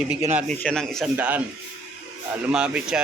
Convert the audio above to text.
Bibigyan natin siya ng 100. Lumapit siya.